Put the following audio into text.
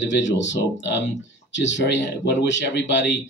Individual. So just very want to wish everybody.